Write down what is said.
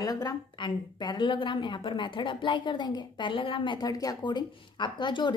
Parallelogram यहाँ पर method apply कर देंगे। पैरेललोग्राम मेथड के अकॉर्डिंग आपका जो